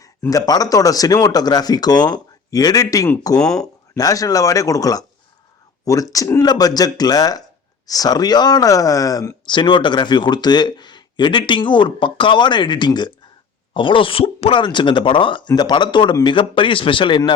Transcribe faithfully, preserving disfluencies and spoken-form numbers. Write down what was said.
இந்த படத்தோட சினிமோட்டோகிராஃபிக்கும் எடிட்டிங்க்கும் நேஷ்னல் அவார்டே கொடுக்கலாம். ஒரு சின்ன பட்ஜெட்டில் சரியான சினிமோட்டோகிராஃபியை கொடுத்து எடிட்டிங்கும் ஒரு பக்காவான எடிட்டிங்கு, அவ்வளோ சூப்பராக இருந்துச்சுங்க இந்த படம். இந்த படத்தோட மிகப்பெரிய ஸ்பெஷல் என்ன?